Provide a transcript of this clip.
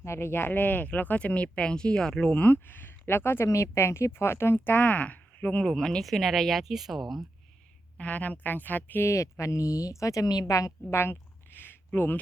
ในระยะแรกแล้วก็จะมีแปลงที่หยอดหลุม แล้วก็จะมีแปลงที่เพาะต้นกล้าลงหลุม อันนี้คือในระยะที่2นะคะทำการคัดเพศวันนี้ก็จะมีบาง หลุม